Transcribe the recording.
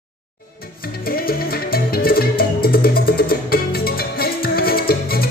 (no speech)